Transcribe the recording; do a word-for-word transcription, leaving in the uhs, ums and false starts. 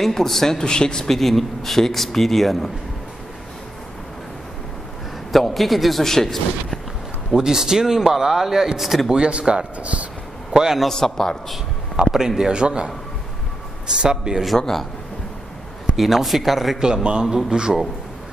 cem por cento shakespeariano. Então, o que que diz o Shakespeare? O destino embaralha e distribui as cartas. Qual é a nossa parte? Aprender a jogar. Saber jogar. E não ficar reclamando do jogo.